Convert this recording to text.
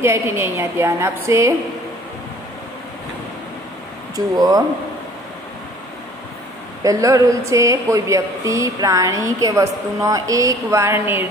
વિદ્યાર્થીની અહીંયા ધ્યાન આપશે. જુઓ, પહેલો રૂલ છે, કોઈ વ્યક્તિ, પ્રાણી કે વસ્તુનો એકવાર.